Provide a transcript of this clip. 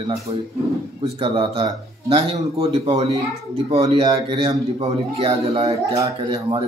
ना कोई कुछ कर रहा था, ना ही उनको दीपावली आया करे हम दीपावली क्या जलाए क्या करें, हमारे।